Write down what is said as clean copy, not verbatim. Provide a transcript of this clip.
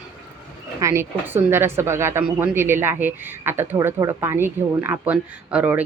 आणि खूप सुंदर असं बघा आता मोहन दिलेलं आहे. आता थोडं थोडं पाणी घेऊन आपण रोड.